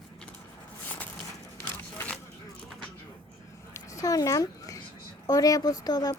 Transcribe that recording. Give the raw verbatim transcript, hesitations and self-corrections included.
Sonra oraya buzdolabı.